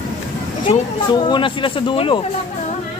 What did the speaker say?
Suko na sila sa dulo.